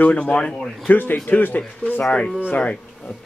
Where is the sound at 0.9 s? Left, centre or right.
Left.